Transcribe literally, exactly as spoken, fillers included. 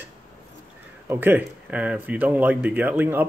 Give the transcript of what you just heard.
Okay, and if you don't like the Gatling up.